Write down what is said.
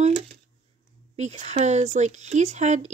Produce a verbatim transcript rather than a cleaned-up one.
Because, like, he's had